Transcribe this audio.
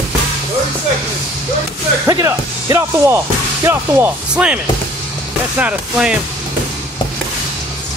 30 seconds. 30 seconds. Pick it up. Get off the wall. Get off the wall. Slam it. That's not a slam.